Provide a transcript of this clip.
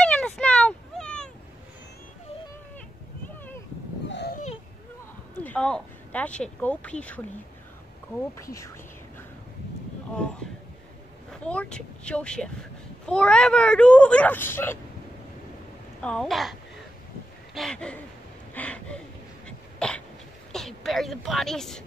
In the snow. Oh, that's it. Go peacefully. Go peacefully. Oh. Fort Joseph. Forever, dude. Oh, shit. Oh. Bury the bodies.